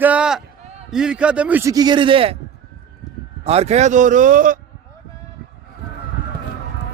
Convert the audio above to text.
İlk adım 3-2 geride. Arkaya doğru.